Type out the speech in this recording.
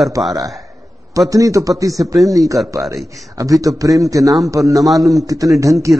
कर पा रहा है, पत्नी तो पति से प्रेम नहीं कर पा रही। अभी तो प्रेम के नाम पर न मालूम कितने ढंग की।